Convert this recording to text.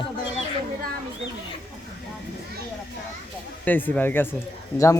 বাড়ির কাছে জাম।